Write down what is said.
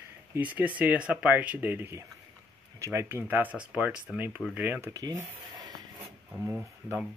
E esquecer essa parte dele aqui. A gente vai pintar essas portas também por dentro aqui, né? Vamos dar um